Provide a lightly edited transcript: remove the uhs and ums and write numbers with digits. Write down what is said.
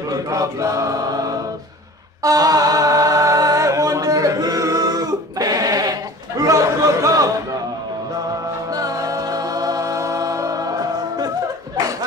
Book of Love. I wonder who wrote the book of love.